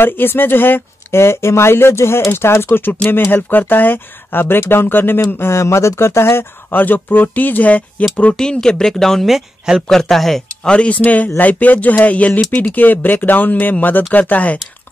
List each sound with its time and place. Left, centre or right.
0.0 s speech: left
2.8 s speech: left
5.2 s speech: left
8.4 s speech: centre
10.7 s speech: left